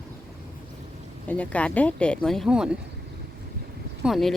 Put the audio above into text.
บรรยากาศแดดแดดวันนี้ฮ้อน ฮ้อนนี่.